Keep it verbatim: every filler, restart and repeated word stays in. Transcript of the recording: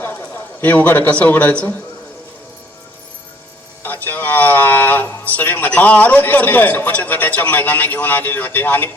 हे उघड, कसं उघडायचं? आजच्या सभेमध्ये हा आरोप करतोय. बचत गटाच्या महिलांना घेऊन आलेले होते आणि.